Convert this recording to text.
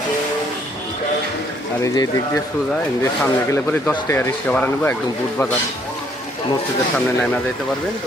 আর এই যে দিক দিয়ে সোজা এদিকে সামনে গেলে পরে 10 টাকা রিক্সা ভাড়া নেবো, একদম বোর্ড বাজার মসজিদের সামনে নামা যেতে পারবেন।